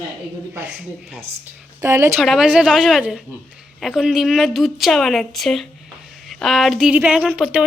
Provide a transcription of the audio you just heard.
এগুলি 5 minute fast. তাহলে 6টা বাজে 10 বাজে। এখন দিম্মা দুধ চা বানাচ্ছে, আর দিদিভাই এখন পড়তে।